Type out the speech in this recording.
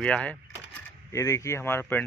गया है। ये देखिए हमारा पेंट।